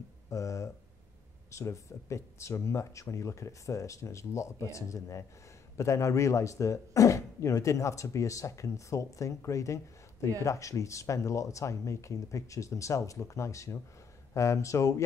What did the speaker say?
sort of a bit sort of much when you look at it first. You know, there's a lot of buttons in there. But then I realised that, you know, it didn't have to be a second thought thing, grading, that you could actually spend a lot of time making the pictures themselves look nice, you know. So